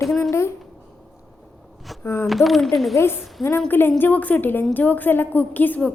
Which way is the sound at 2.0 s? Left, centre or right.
Left.